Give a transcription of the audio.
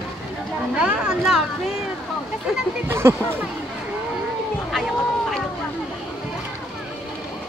Ala, ang lapit. Kasi nandito yung kamay ko. Ayaw ko, ayaw ko.